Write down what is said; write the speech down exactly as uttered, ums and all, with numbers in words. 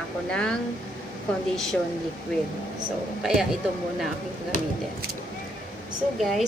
Ako ng foundation liquid. So, kaya ito muna aking gamitin. So, guys,